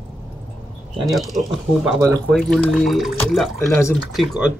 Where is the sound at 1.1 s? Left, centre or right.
Centre.